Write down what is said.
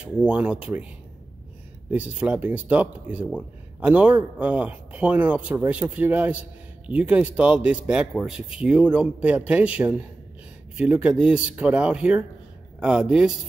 103. This is flapping stop is a 1. Another point of observation for you guys, you can install this backwards. If you don't pay attention, if you look at this cutout here, this